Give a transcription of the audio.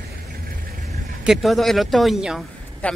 Que todo el otoño.